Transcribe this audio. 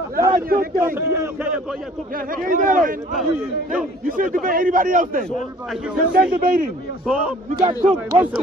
I cooked them. Yeah, okay, yeah, go, yeah, cook. Yeah, you should debate anybody else then. So, You're done debating. Bob, you got cooked, roasted.